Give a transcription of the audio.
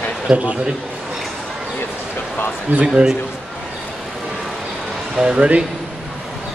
Judges ready? Music ready? Player ready?